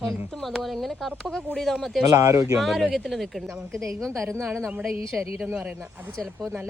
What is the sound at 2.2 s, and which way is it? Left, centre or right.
Speech, right.